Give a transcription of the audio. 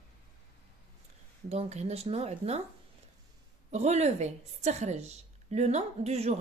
Donc هنا شنو عندنا؟ Relever، استخرج، le nom du.